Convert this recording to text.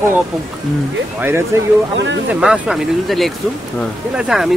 भएर चाहिँ यो अब जुन चाहिँ मासु हामीले जुन चाहिँ लेख्छौँ त्यसलाई चाहिँ हामी।